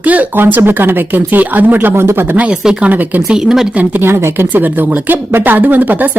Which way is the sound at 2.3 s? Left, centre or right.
Right.